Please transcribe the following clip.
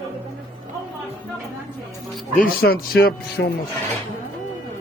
Geç sen şey yap, bir şey olmaz.